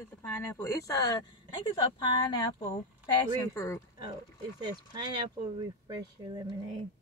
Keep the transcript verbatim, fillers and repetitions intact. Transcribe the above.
The pineapple. It's a, I think it's a pineapple passion Re- fruit. Oh, it says pineapple refresher lemonade.